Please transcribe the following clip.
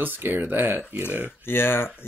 Scared of that, you know. Yeah.